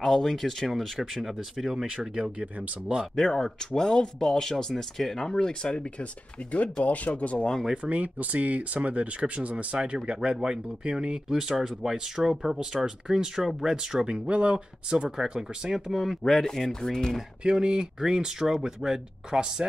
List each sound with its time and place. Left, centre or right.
0.0 s speech: centre
0.5 s speech: centre
3.2 s speech: centre
6.5 s speech: left
7.8 s speech: right
11.2 s speech: centre
15.9 s speech: centre
17.4 s speech: right